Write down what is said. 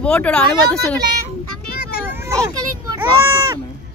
போட்டோட அனுபவத்தை சொல்லுங்க.